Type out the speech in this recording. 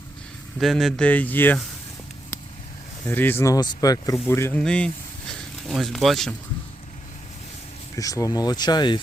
Де-не-де є різного спектру бур'яни. Ось бачимо, пішло молоча і.